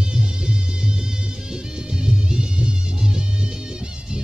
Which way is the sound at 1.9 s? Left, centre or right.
Right.